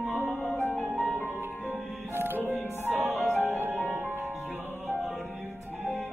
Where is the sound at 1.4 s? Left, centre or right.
Right.